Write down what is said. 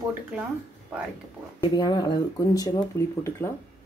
போட்டுக்கலாம். அரைக்க போகலாம். தேவையான அளவு கொஞ்சமாக புளி போட்டுக்கலாம்.